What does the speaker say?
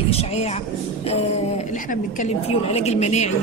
الإشعاع اللي إحنا بنتكلم فيه والعلاج المناعي.